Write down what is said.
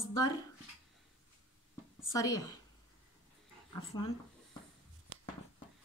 مصدر صريح، عفوا.